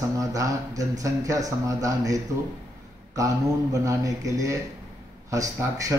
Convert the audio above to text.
जनसंख्या समाधान हेतु कानून बनाने के लिए हस्ताक्षर।